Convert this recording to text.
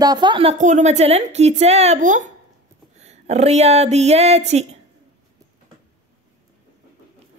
إضافة نقول مثلا كتاب الرياضيات.